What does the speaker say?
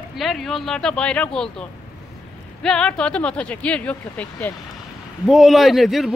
Köpekler yollarda bayrak oldu. Ve artık adım atacak yer yok köpekten. Bu olay nedir?